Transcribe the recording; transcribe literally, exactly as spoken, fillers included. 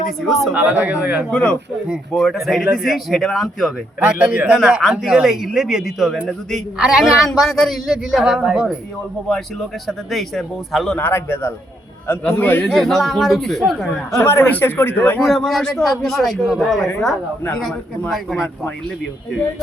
দিছি, বুঝছো? শোনো, বউ এটা সাইডে দিছি, সেটা আবার আনতে হবে। না না, আনতে গেলে ইল্লে বিয়ে দিতে হবে না যদি। আরে আমি আনবা না, তার ইল্লে দিলে হবে আরে ভাই, পরে। যদি অল্প বয়সী লোকের সাথে দেই, সে বউ ছাড়লো না, আর এক ভেজাল। আর তুমি রাজু ভাই, এই যে নাম ফোন ঢুকছে। তোমারে বিশ্বাস করি তো ভাই। বুড়া মানুষ তো বিশ্বাস করে দেওয়া লাগে না। না, তোমার তোমার তোমার তোমার ইল্লে বিয়ে হতে হবে।